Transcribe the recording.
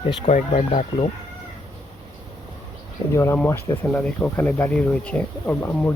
বেশ কয়েকবার ডাকলো। এই যে ওর আম্মু আসতেছে না দেখে ওখানে দাঁড়িয়ে রয়েছে। ওর আম্মুর।